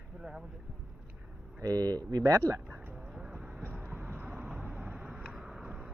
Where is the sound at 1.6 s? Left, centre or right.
Right.